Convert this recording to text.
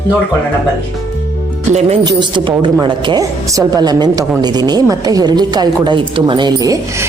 ನೋಡ್ಕೊಳ್ಳೋಣ ಬನ್ನಿ. Lemon juice powder ಮಾಡೋಕ್ಕೆ ಸ್ವಲ್ಪ ಲೆಮನ್ ತೊಗೊಂಡಿದ್ದೀನಿ, ಮತ್ತು ಹೆರಳಿಕಾಯಿ ಕೂಡ ಇತ್ತು ಮನೆಯಲ್ಲಿ.